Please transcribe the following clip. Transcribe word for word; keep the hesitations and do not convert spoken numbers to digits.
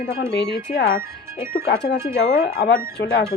তখন বেরিয়েছি আর একটু কাছাকাছি যাবো, আবার চলে আসবো।